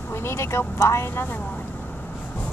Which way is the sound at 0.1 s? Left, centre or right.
Left.